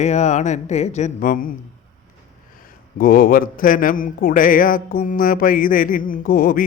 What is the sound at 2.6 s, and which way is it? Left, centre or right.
A man's voice, left.